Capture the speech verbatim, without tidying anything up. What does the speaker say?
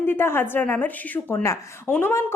অনিন্দিতা হাজরা নামের শিশুকন্যা। অনুমান।